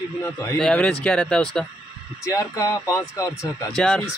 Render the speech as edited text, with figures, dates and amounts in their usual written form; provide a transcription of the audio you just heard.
बिना तो है ही। तो एवरेज क्या रहता है उसका? 4 का, 5 का और 6 का। 4।